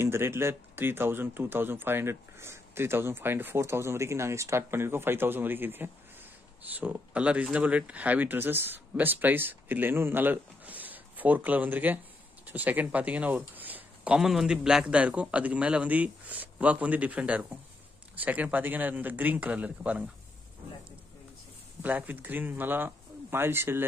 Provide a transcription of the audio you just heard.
இந்த ரேட்டில் 3000, 2500, 3500, 4000 வரைக்கும் நாங்கள் ஸ்டார்ட் பண்ணியிருக்கோம். 5000 வரைக்கும் இருக்கேன். ஸோ எல்லாம் reasonable rate, heavy dresses, best price. இதில் இன்னும் நல்ல ஃபோர் கலர் வந்திருக்கேன். ஸோ செகண்ட் பார்த்தீங்கன்னா ஒரு காமன் வந்து பிளாக் தான் இருக்கும். அதுக்கு மேலே வந்து ஒர்க் வந்து டிஃப்ரெண்ட்டாக இருக்கும். செகண்ட் பார்த்தீங்கன்னா இந்த க்ரீன் கலரில் இருக்குது பாருங்கள். Black with green, நல்லா மைல் ஷேடில்.